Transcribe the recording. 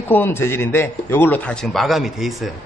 실리콘 재질인데 이걸로 다 지금 마감이 돼 있어요.